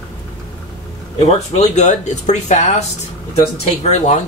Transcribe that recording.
It works really good. It's pretty fast. It doesn't take very long.